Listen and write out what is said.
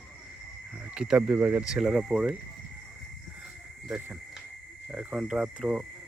কিতাব বিভাগের ছেলেরা পড়ে। দেখেন এখন রাত্র।